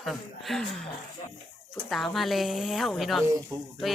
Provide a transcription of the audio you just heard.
ผู้สาวมาแล้วพี่น้อง